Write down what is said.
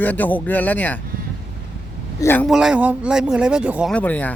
ดือนจะ6 เดือนแล้วเนี่ย ยังบ่ไล่หอมไล่มือไล่แม่เจ้าของเลยบ่เนี่ย